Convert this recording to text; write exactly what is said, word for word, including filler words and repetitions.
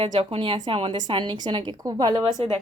যখনই আসে আমাদের সান্নিক সোনাকে খুব ভালোবাসে।